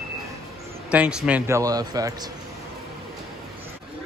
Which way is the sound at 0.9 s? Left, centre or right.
Centre.